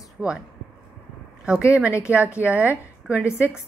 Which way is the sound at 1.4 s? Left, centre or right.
Centre.